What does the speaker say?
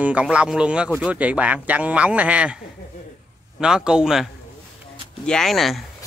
Cọng lông luôn á cô chú anh chị bạn, chân móng nè ha. Nó cu nè, giái nè.